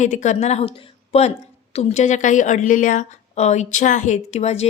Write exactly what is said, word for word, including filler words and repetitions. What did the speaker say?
ते करणार आहोत. पण तुमच्या ज्या काही अडलेल्या इच्छा आहेत किंवा जे.